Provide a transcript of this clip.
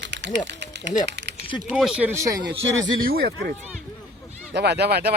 Глеб, Глеб, чуть-чуть проще решение. Через Илью и открыться. Давай, давай, давай.